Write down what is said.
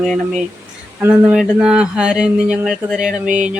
അന്നു വേണ്ടുന്ന ആഹാരം ഇന്ന് ഞങ്ങൾക്ക് തരണമേ.